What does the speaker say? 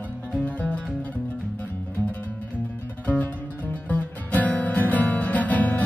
(no speech)